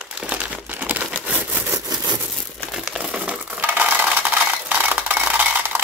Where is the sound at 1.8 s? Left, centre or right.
Right.